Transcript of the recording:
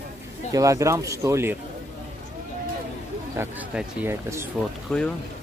Килограмм 100 лир. Так, кстати, я это сфоткаю.